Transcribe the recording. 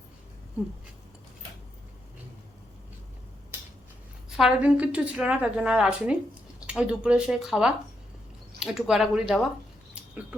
সারাদিন কিচ্ছু ছিল না, তার জন্য আর আসেনি। ওই দুপুরে সে খাওয়া, একটু গড়াগড়ি দেওয়া, একটু।